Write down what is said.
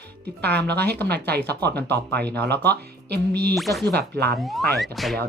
ติดตามแล้วก็ให้กำลังใจ support กันต่อไปเนาะแล้วก็ MV ก็คือแบบล้านแตกกันไปแล้ว